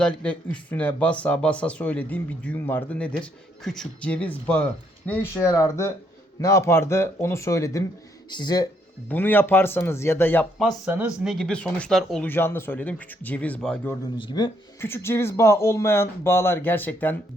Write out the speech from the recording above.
Özellikle üstüne basa basa söylediğim bir düğüm vardı. Nedir? Küçük ceviz bağı. Ne işe yarardı? Ne yapardı? Onu söyledim. Size bunu yaparsanız ya da yapmazsanız ne gibi sonuçlar olacağını da söyledim. Küçük ceviz bağı gördüğünüz gibi. Küçük ceviz bağı olmayan bağlar gerçekten.